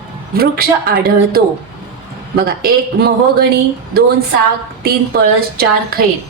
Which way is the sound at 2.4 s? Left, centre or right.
Right.